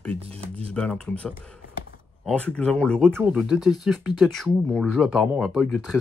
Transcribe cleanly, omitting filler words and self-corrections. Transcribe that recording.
Payé 10 balles, un truc comme ça. Ensuite, nous avons le retour de Détective Pikachu. Bon, le jeu apparemment n'a pas eu de très